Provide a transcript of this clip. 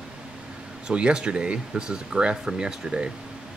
So yesterday, this is a graph from yesterday.